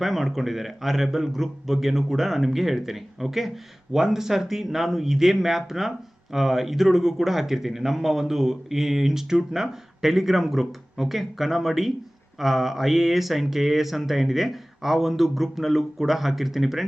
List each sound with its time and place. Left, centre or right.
0.0 s speech: centre